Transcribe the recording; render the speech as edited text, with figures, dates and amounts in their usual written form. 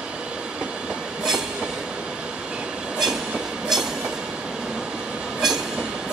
(no speech)